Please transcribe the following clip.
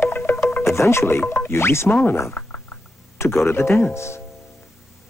Eventually, you'd be small enough to go to the dance.